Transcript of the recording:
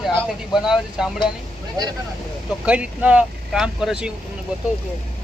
હાથેથી બનાવે છે ચામડાની. તો કઈ રીતના કામ કરે છે હું તમને બતાવું છું.